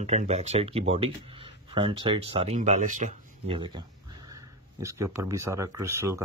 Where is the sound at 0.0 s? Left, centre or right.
Centre.